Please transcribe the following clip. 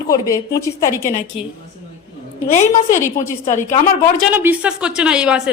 করবে 25 তারিখে নাকি, এই মাসেরই 25 তারিখে। আমার বর যেন বিশ্বাস করছে না এই মাসের।